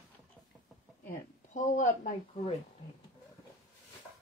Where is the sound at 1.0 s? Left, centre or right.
Left.